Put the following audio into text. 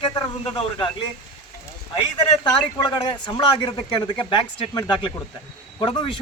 ವೃಂದದವ್ರಿಗಾಗಲಿ 5ನೇ ತಾರೀಕು ಒಳಗಡೆ ಸಂಬಳ ಆಗಿರೋದಕ್ಕೆ ಅನ್ನೋದಕ್ಕೆ ಬ್ಯಾಂಕ್ ಸ್ಟೇಟ್ಮೆಂಟ್ ದಾಖಲೆ ಕೊಡುತ್ತೆ. ಕೊಡಗು ವಿಶ್ವ.